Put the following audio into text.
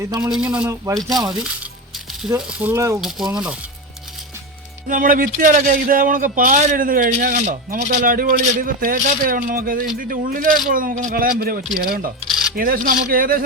ഇത് നമ്മളിങ്ങനെ ഒന്ന് വലിച്ചാൽ മതി, ഇത് ഫുള്ള് കണ്ടോ. നമ്മുടെ ഭിത്തിയിലൊക്കെ ഇതേപോണൊക്കെ പാലിടുന്ന് കഴിഞ്ഞാൽ കണ്ടോ, നമുക്കല്ല അടിപൊളി. ഇത് തേക്കാത്ത നമുക്ക് ഇതിന്റെ ഉള്ളിലേക്കുള്ള നമുക്കൊന്ന് കളയാൻ പറ്റില്ല കണ്ടോ. ഏകദേശം നമുക്ക് ഏകദേശം.